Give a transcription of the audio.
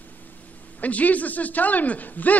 And Jesus is telling them, this